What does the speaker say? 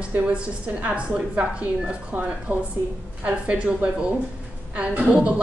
There was just an absolute vacuum of climate policy at a federal level, and all the